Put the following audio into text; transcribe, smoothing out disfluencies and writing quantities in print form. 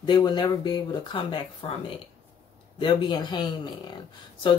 They will never be able to come back from it. They'll be in hangman. So